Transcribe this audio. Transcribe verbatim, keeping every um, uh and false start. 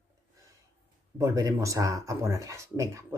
Volveremos a, a ponerlas. Venga, pues.